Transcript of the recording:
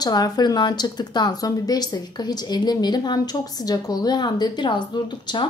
Poğaçalar fırından çıktıktan sonra bir 5 dakika hiç ellemeyelim. Hem çok sıcak oluyor hem de biraz durdukça.